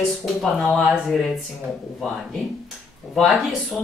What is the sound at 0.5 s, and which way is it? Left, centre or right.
Speech, centre.